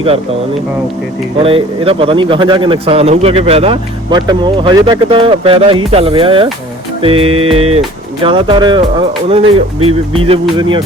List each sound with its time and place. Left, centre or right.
1.4 s a man's voice: right